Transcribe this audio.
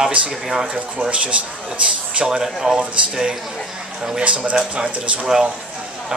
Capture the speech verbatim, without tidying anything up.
Obviously, Bianca, of course, just it's killing it all over the state. Uh, we have some of that planted as well.